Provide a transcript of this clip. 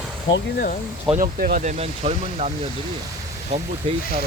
거기는 저녁 때가 되면 젊은 남녀들이 전부 데이트하러.